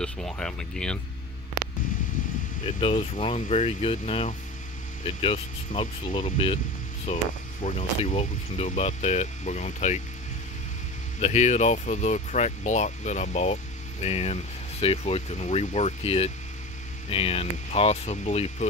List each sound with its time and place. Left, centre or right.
0.0 s speech: centre
2.6 s speech: left
11.1 s speech: left